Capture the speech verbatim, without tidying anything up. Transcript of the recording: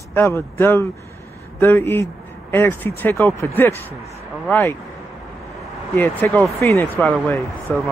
Ever W W E N X T TakeOver predictions. All right. Yeah, TakeOver Phoenix, by the way. So my